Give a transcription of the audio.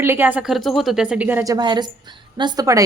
की असा खर्च होतो, त्यासाठी घराच्या बाहेरच नसतं पडायचं.